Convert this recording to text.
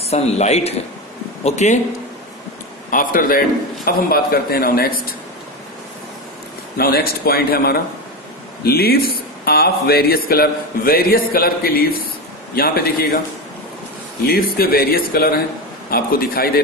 Sunlight है। Okay, after that अब हम बात करते हैं now next point है हमारा leaves of various colour. Various colour के लीव्स, यहां पे देखिएगा लीव्स के वेरियस कलर हैं, आपको दिखाई दे।